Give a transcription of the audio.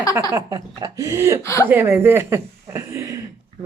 Bilemedi.